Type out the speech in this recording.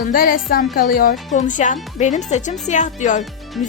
Ressam kalıyor. Konuşan benim saçım siyah diyor.